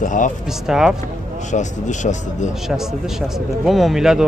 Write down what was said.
7 27 62 62. 62 62. Бо муомила.